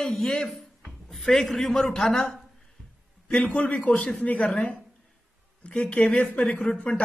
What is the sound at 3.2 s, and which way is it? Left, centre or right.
Speech, left.